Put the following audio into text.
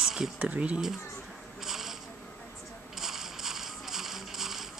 Skip the video.